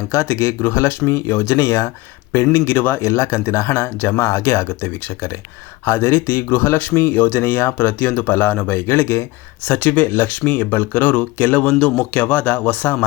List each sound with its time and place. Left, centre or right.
0.1 s speech: left
4.2 s speech: left